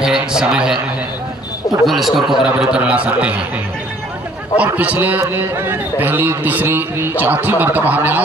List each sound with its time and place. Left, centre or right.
0.0 s a man's voice: centre
1.9 s a man's voice: centre
4.7 s a man's voice: right